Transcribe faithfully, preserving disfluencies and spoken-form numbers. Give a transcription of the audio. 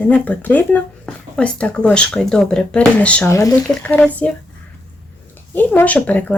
Не потрібно. Ось так ложкою добре перемішала декілька разів і можу перекладати.